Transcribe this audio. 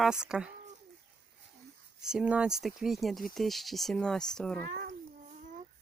Казка. 17 квітня 2017 року.